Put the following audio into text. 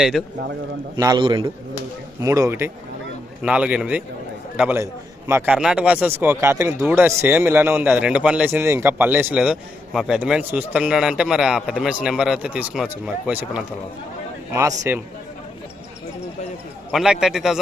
5 42 31 48 55. మా కర్ణాటక వాసస్కి ఒక ఖాతాకి దూడ సేమ్ ఇలానే ఉంది. అది రెండు పనులు వేసింది, ఇంకా పళ్ళు వేసలేదు. మా పెద్ద మనిషి చూస్తున్నాడంటే మరి ఆ పెద్ద మనిషి నెంబర్ అయితే తీసుకునవచ్చు. మరి కోసి ప్రాంతంలో మా సేమ్ 1,30,000.